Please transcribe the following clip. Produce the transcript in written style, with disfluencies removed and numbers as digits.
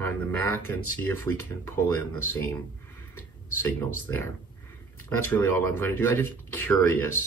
On the Mac and see if we can pull in the same signals there. That's really all I'm going to do. I'm just curious.